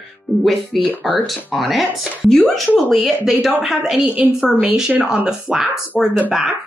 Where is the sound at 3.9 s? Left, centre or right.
Right.